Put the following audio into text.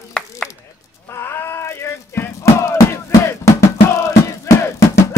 さあゆけ。